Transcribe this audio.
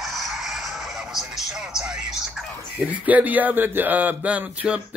When I was in the shelter, I used to come here. It is Kelly Alvin at the Donald Trump.